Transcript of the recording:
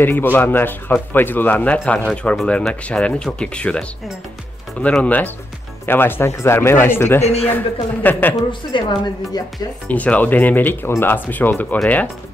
Gibi olanlar, hafif acılı olanlar tarhana çorbalarına, kış aylarına çok yakışıyorlar. Evet. Bunlar onlar. Yavaştan kızarmaya başladı. Deneyelim bakalım dedim. Kurursa devam edip yapacağız. İnşallah o denemelik, onu da asmış olduk oraya.